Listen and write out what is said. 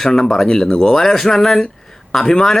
പറഞ്ഞില്ലെന്ന്. ഗോപാലകൃഷ്ണൻ അഭിമാന.